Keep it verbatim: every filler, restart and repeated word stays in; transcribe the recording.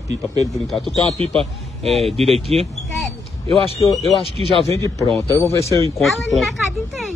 Pipa pra ele brincar. Tu quer uma pipa é, direitinha? Quero. Eu acho que, eu, eu acho que já vende pronta. Eu vou ver se eu encontro Ali no pronto. mercado tem.